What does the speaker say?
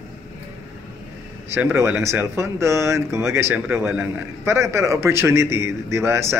Siyempre, walang cellphone doon. Kumbaga, siyempre, walang... Parang, pero opportunity, di ba? Sa